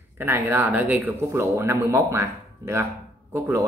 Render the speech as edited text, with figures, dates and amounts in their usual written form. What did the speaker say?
Cái này người ta đã ghi quốc lộ 51 mà, được không? Quốc lộ.